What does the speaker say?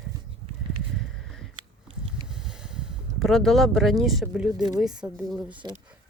Продала б раніше, б люди висадили вже.